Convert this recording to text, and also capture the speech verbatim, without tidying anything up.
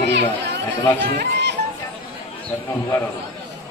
Head master Chandrababu గారు.